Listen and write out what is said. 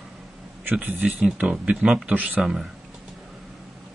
Что-то здесь не то. Bitmap то же самое.